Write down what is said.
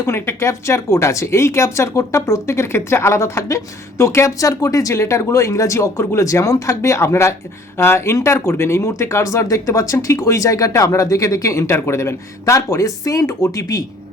দেখুন একটা capture code আছে, এই ক্যাপচার কোডটা প্রত্যেকের ক্ষেত্রে আলাদা থাকবে। তো ক্যাপচার কোডে যে লেটারগুলো, ইংরাজি অক্ষরগুলো যেমন থাকবে আপনারা এন্টার করবেন। এই মুহূর্তে কার্সার দেখতে পাচ্ছেন, ঠিক ওই জায়গাটা আপনারা দেখে দেখে এন্টার করে দেবেন। তারপরে সেন্ড ওটিপি।